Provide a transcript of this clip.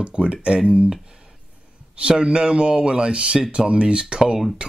Would end. So no more will I sit on these cold.